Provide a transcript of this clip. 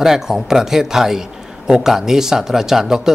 แรกของประเทศไทย โอกาสนี้ศาสตราจารย์ดร.